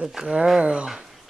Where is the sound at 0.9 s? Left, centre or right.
Centre.